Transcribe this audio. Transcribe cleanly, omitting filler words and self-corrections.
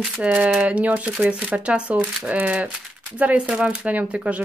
Nie oczekuję super czasów. Zarejestrowałam się na nią tylko,